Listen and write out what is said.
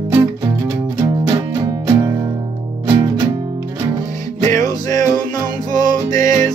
Deus, eu não vou desistir.